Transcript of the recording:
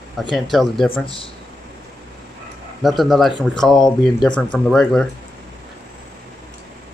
I can't tell the difference. Nothing that I can recall being different from the regular.